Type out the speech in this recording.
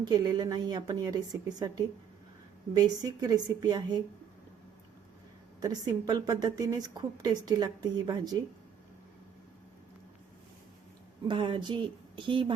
केलेलं नाही आपण या रेसिपीसाठी. बेसिक रेसिपी आहे, तर सिंपल पद्धतीनेच खूप टेस्टी लागते ही भाजी. ही.